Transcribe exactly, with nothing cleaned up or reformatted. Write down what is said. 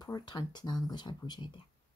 Important 나오는 거 잘 보셔야 돼요.